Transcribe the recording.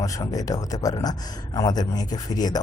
সঙ্গে, এটা হতে পারে না, আমাদের মেয়েকে ফিরিয়ে দাও।